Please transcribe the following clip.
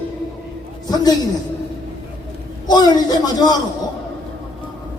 선정이 됐습니다. 오늘 이제 마지막으로.